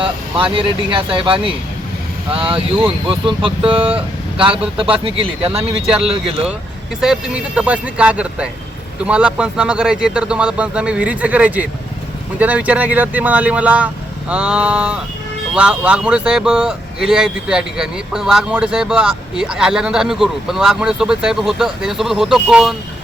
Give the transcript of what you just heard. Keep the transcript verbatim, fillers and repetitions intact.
माने रेड्डी ह्या साहेबांनी अ, येऊन बसून फक्त कागदपत्र तपासणी केली. त्यांना मी विचारलं गेलं की साहेब, तुम्ही इथे तपासणी का करताय? तुम्हाला पंचनामा करायचे तर तुम्हाला पंचनामे विहिरीचे करायचे आहेत. मग त्यांना विचारण्यात गेल्यावर ते म्हणाले मला अ, वा वाघमोडे साहेब गेले आहेत तिथे या ठिकाणी, पण वाघमोडे साहेब आ- आल्यानंतर आम्ही करू. पण वाघमोडे सोबत साहेब होतं, त्याच्यासोबत होतं कोण?